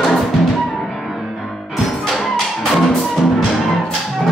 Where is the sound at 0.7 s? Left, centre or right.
Centre.